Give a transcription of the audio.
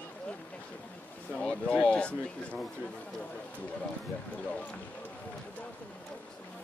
Ja, bra. Trycker så mycket så han trillar på. Jättebra.